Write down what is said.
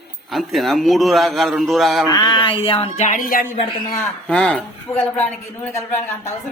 అంతేనా? మూడు రకాలు, రెండు రకాలు. ఇది ఏమన్నా జాడీలు జాడీలు పెడుతున్నావా? ఉప్పు కలపడానికి, నూనె కలపడానికి అంత అవసరం.